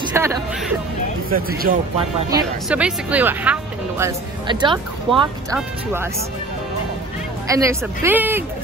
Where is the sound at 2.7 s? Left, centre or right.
Centre.